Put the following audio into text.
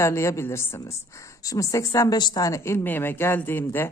Ayarlayabilirsiniz. Şimdi 85 tane ilmeğime geldiğimde.